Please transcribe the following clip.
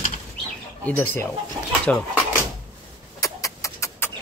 इधर से आओ, चलो।